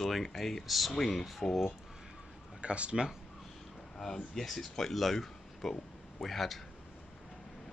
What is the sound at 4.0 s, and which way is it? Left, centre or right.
Speech, centre.